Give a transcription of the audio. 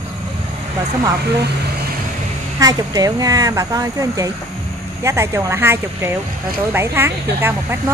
Bò số 1 luôn. 20 triệu nha bà con chú anh chị. Giá tại chuồng là 20 triệu, độ tuổi 7 tháng, chiều cao 1m1.